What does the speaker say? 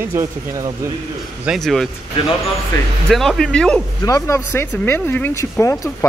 208 isso aqui, né? Não, 208. 19.900. 19 mil? 19.900, menos de 20 conto.